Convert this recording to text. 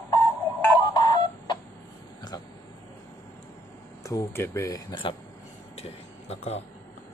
นะครับ To Gateway นะครับ โอเค แล้วก็